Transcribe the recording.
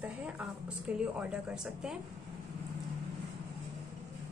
है, आप उसके लिए ऑर्डर कर सकते हैं।